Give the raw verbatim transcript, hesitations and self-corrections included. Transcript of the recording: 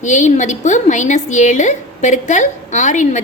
ஏயின் மதிப்பு மைனஸ் ஏழு பெருக்கல் ஆரின் மதிப்பு.